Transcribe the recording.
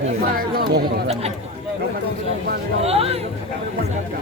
บ่ฮู้